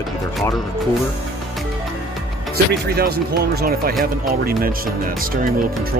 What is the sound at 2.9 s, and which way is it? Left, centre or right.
Speech, right.